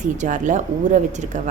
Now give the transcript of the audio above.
ஜாரில் ஊற வச்சுருக்க.